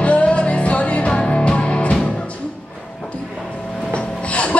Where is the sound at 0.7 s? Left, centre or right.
Left.